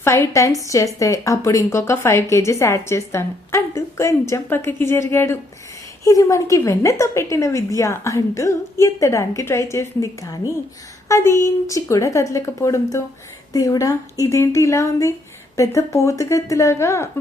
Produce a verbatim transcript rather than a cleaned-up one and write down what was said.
Five times చేస్తే అప్పుడు ఇంకొక five kgs add చేస్తాను అంటూ కొంచెం పక్కకి జరిగాడు. ఇది మనకి వెన్నతో పెట్టిన విద్య అంటూ ఎత్తడానికి ట్రై చేసింది. కానీ అది ఇంచి కూడా కదలకపోవడంతో, దేవుడా, ఇదేంటి ఇలా ఉంది, పెద్ద పోతుగత్తులాగా.